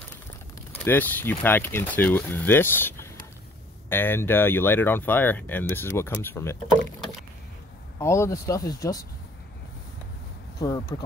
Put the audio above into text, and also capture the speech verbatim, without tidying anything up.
This you pack into this, and uh, you light it on fire, and this is what comes from it. All of the stuff is just for precaution.